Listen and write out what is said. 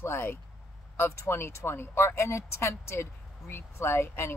Replay of 2020, or an attempted replay anyway.